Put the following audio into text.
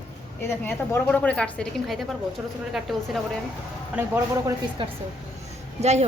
এই দেখেন এত বড় বড় করে কাটছে, এটা কি আমি খাইতে পারবো? ছোটো ছোটো করে কাটতে বলছিলাম ওরে আমি, অনেক বড় বড় করে পিস কাটছে। যাই হোক।